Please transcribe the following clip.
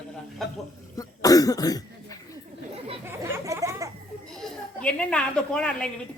என்ன அந்த போனார்ல எங்க வீட்டுக்கு.